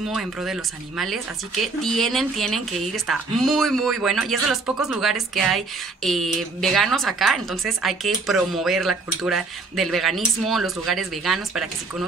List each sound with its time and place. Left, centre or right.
0.1 s a woman's voice: centre